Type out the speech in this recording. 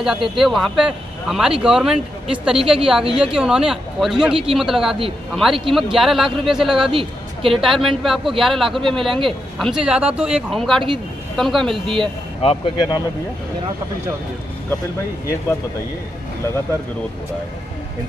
जाते थे, वहाँ पे हमारी गवर्नमेंट इस तरीके की आ गई है कि उन्होंने फौजियों की कीमत लगा दी, हमारी कीमत 11 लाख रुपए से लगा दी कि रिटायरमेंट पे आपको 11 लाख रुपए मिलेंगे। हमसे ज़्यादा तो एक होमगार्ड की तनख्वाह मिलती है। आपका क्या नाम है भैया? मेरा नाम कपिल चौधरी है। कपिल भाई, एक बात बताइए, लगातार विरोध हो रहा है, इन